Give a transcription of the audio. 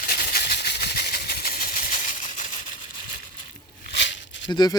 Hedefe.